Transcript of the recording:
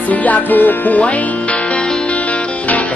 สูอยากถูกหวย